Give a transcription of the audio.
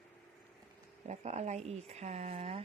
แล้วก็อะไรอีกคะ?